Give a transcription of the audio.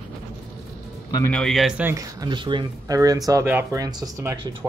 Let me know what you guys think. I reinstalled the operating system actually twice.